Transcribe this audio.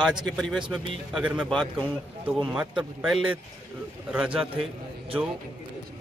आज के परिवेश में भी अगर मैं बात कहूँ तो वो मात्र पहले राजा थे जो।